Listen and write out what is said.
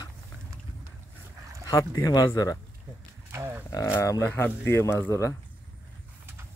হাত দিয়ে মাছ ধরা, আমরা হাত দিয়ে মাছ ধরা।